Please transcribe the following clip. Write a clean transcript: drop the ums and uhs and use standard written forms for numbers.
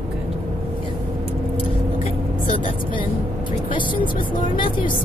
Good. Yeah. Okay, so that's been 3 Questions with Laura Matthews.